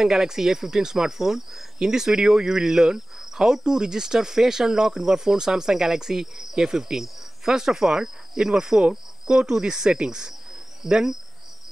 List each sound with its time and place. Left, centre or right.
0.0 s speech: centre
10.8 s cricket: centre